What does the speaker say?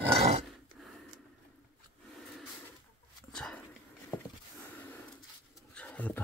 자, 이것도.